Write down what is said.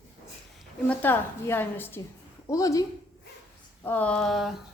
І мета діяльності УЛОДі.